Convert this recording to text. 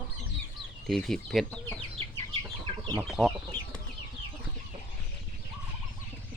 ที่พี่เพชร มาเพาะ